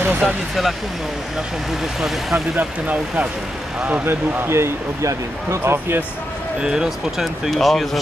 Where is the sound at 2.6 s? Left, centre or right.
Right.